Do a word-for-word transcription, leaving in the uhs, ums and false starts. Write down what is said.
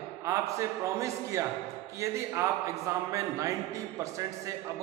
आपसे प्रॉमिस किया कि यदि आप एग्जाम में नब्बे परसेंट से।